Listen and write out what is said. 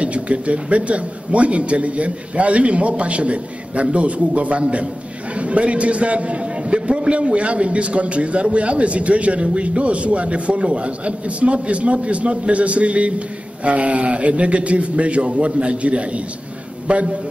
Educated, better, more intelligent, they are even more passionate than those who govern them. But it is that the problem we have in this country is that we have a situation in which those who are the followers, and it's not necessarily a negative measure of what Nigeria is, but